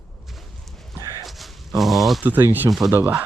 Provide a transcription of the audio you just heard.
O, tutaj mi się podoba.